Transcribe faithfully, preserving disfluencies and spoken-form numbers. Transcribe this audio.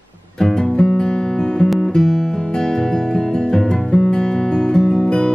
(no speech)